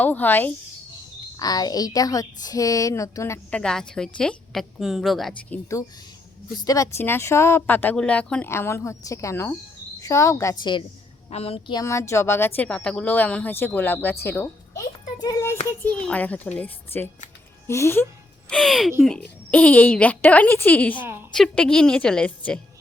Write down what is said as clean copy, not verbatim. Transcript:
হয়। আর এইটা হচ্ছে নতুন একটা গাছ হয়েছে, এটা কুমড়ো গাছ, কিন্তু বুঝতে পারছি না সব পাতাগুলো এখন এমন হচ্ছে কেন সব গাছের, এমনকি আমার জবা গাছের পাতাগুলোও এমন হয়েছে, গোলাপ গাছেরও। এই তো চলে এসেছি। আর দেখো চলে এসছে। এই এই ব্যাগটা বানিয়েছিস? হ্যাঁ। ছুট্টে গিয়ে নিয়ে চলে এসছে।